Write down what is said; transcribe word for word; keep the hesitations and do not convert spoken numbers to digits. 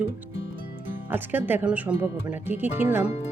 আজকে আর দেখানো সম্ভব হবে না। কী কী কিনলাম।